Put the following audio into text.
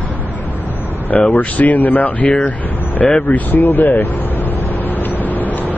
We're seeing them out here every single day.